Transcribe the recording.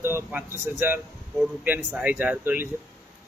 35,000 કરોડ રૂપિયાની સહાય જાહેર કરેલી છે.